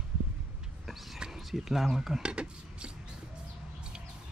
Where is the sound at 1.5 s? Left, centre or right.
Centre.